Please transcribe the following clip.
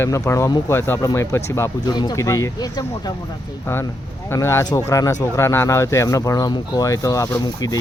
એમને ભણવા મૂકવા હોય તો આપણે મય પછી બાપુ જોડે મૂકી દઈએ. એ તો મોટા મોટા થઈ. હા ને, અને આ છોકરાના છોકરા નાના હોય તો એમને ભણવા મૂકવા હોય તો આપણે મૂકી દઈએ.